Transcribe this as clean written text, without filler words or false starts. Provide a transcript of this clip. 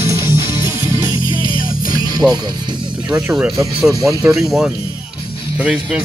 Welcome to Torrential Riff, episode 131. Today's band